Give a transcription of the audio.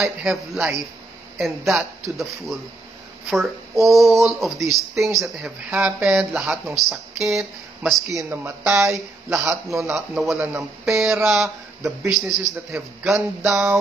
Might have life and that to the full. For all of these things that have happened, lahat ng sakit, maski yung namatay, lahat no nawalan ng pera, the businesses that have gone down,